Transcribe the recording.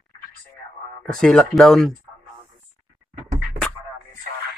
Kasi lockdown.